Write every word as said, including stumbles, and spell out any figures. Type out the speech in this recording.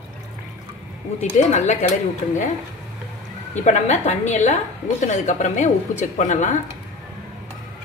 ஊற்றிட்டு நல்லா கிளறி விட்ருங்க. இப்போ நம்ம தண்ணியெல்லாம் ஊற்றுனதுக்கப்புறமே உப்பு செக் பண்ணலாம்.